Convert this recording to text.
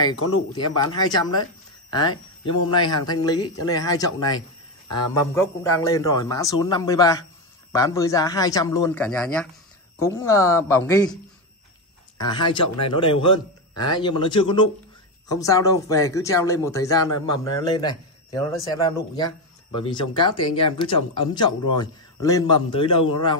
Này có nụ thì em bán 200 đấy. Đấy, nhưng hôm nay hàng thanh lý cho nên hai chậu này mầm gốc cũng đang lên rồi, mã số 53, bán với giá 200 luôn cả nhà nhé. Cũng bảo nghi, hai chậu này nó đều hơn. Đấy, nhưng mà nó chưa có nụ, không sao đâu, về cứ treo lên một thời gian này, mầm này nó lên này thì nó sẽ ra nụ nhá. Bởi vì trồng cát thì anh em cứ trồng ấm chậu rồi lên mầm tới đâu nó ra.